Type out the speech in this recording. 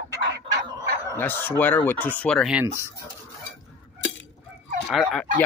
That's sweater with two sweater hens. Yeah.